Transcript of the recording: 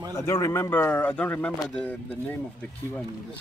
I don't remember the name of the Cuban.